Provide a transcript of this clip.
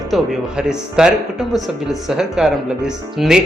వ్యవహరిస్తారు. కుటుంబ సభ్యుల సహకారం లభిస్తుంది.